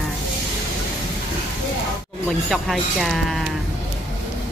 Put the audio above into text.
បញ្ចុកហើយចា។